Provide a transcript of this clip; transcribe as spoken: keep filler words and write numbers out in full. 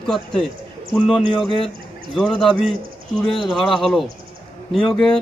করতে পূর্ণ নিয়োগের জোর দাবি তুলে ধরা হলো। নিয়োগের।